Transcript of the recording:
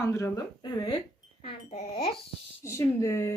Bandıralım. Evet. Bandır. Şimdi.